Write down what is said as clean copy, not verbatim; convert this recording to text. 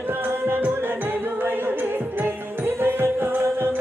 కాలమున నిలువయు నిద్రయు.